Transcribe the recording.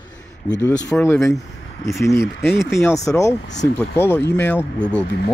We do this for a living. If you need anything else at all, simply call or email. We will be more